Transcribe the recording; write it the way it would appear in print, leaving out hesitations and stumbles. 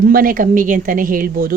ತುಂಬಾ ಕಮ್ಮಿಗೆ ಅಂತಲೇ ಹೇಳ್ಬೋದು.